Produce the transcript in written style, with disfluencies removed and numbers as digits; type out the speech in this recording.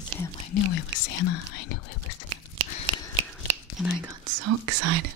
Him. I knew it was Santa. I knew it was Santa. And I got so excited.